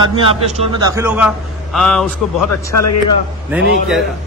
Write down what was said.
आदमी आपके स्टोर में दाखिल होगा उसको बहुत अच्छा लगेगा। नहीं, क्या?